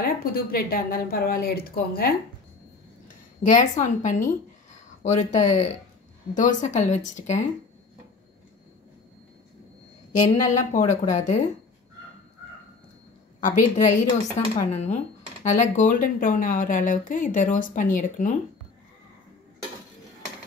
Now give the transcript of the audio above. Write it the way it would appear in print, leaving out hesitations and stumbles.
புது ப்ரெட்டாக இருந்தாலும் பரவாயில்ல, எடுத்துக்கோங்க. கேஸ் ஆன் பண்ணி ஒரு தோசைக்கல் வச்சுருக்கேன். எண்ணெல்லாம் போடக்கூடாது, அப்படியே ட்ரை ரோஸ்ட் தான் பண்ணணும். நல்லா கோல்டன் ப்ரௌன் ஆகிற அளவுக்கு இதை ரோஸ்ட் பண்ணி எடுக்கணும்.